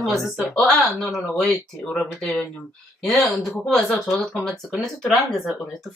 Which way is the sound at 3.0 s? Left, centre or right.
Centre.